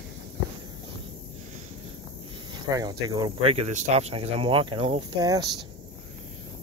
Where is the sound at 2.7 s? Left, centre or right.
Centre.